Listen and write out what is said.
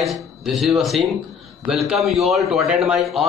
This is Waseem. Welcome you all to attend my